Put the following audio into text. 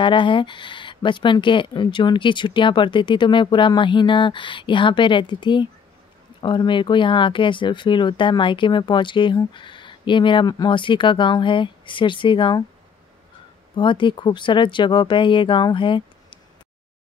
है। बचपन के जून की छुट्टियां पड़ती थी तो मैं पूरा महीना यहाँ पे रहती थी और मेरे को यहाँ आके ऐसे फील होता है मायके में पहुँच गई हूँ। ये मेरा मौसी का गांव है, सिरसी गांव। बहुत ही खूबसूरत जगह पे ये गांव है।